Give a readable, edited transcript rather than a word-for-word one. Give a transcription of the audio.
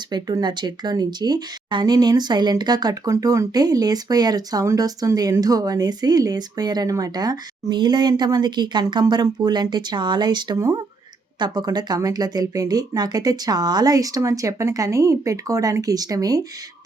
పెట్టున్నారు చెట్లో నుంచి. కానీ నేను సైలెంట్గా కట్టుకుంటూ ఉంటే లేసిపోయారు. సౌండ్ వస్తుంది ఏందో అనేసి లేసిపోయారనమాట. మీలో ఎంతమందికి కనకాంబరం పూలంటే చాలా ఇష్టమో తప్పకుండా కామెంట్లో తెలిపేయండి. నాకైతే చాలా ఇష్టం అని చెప్పను కానీ పెట్టుకోవడానికి ఇష్టమే.